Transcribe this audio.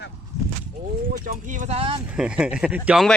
โอ้ยจองที่มาซาน จองไว้